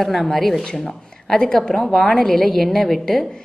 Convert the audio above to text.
மாதிரி வச்சிடணும். அதுக்கப்புறம் வாணலியில் எண்ணெய் விட்டு.